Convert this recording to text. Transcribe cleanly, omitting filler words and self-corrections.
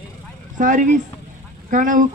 Service கனவு.